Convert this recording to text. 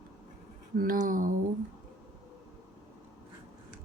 9.